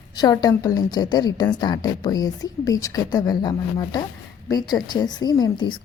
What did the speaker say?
షోర్ temple నుంచి అయితే return start అయిపోయేసి బీచ్కి అయితే వెళ్ళామన్నమాట. బీచ్ వచ్చేసి మేము తీసుకు.